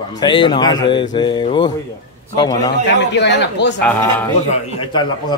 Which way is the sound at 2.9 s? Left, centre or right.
Left.